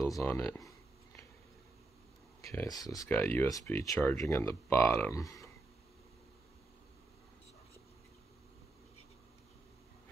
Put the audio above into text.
On it. Okay, so it's got USB charging on the bottom.